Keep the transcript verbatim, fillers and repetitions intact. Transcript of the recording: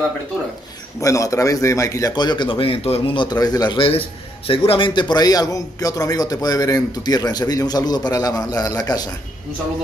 Apertura. Bueno, a través de Mayquillacollo, que nos ven en todo el mundo, a través de las redes. Seguramente por ahí algún que otro amigo te puede ver en tu tierra, en Sevilla. Un saludo para la, la, la casa. Un saludo.